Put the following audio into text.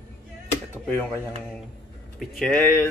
Ito po yung kanyang pichel.